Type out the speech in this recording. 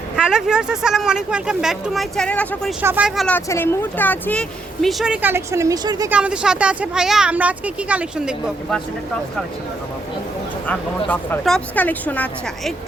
Hello viewers, আসসালামু আলাইকুম, welcome back to my channel. আশা করি সবাই ভালো আছেন। এই মুহূর্তে আছি মিশরি কালেকশনে। মিশরি থেকে আমাদের সাথে আছে ভাইয়া। আমরা আজকে কি কালেকশন দেখব? বাচ্চাদের টপস কালেকশন দেখাবো, uncommon tops collection. Tops collection, আচ্ছা। এই।